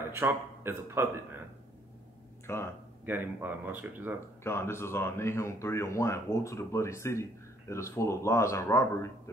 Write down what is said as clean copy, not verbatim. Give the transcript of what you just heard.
Trump is a puppet, man. Con. Got any more scriptures up? Con, this is on Nahum 3:1. Woe to the bloody city. It is full of lies and robbery.